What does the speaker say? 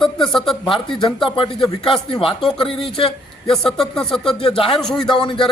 સતત ને સતત ભારતીય જનતા પાર્ટી જે વિકાસની વાતો કરી રહી છે, એ સતત ને સતત જે જાહેર સુવિધાઓની જ્યારે